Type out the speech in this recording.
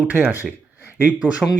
উঠে আসে। এই প্রসঙ্গে।